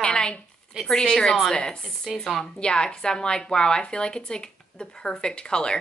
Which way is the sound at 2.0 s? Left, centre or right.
Centre.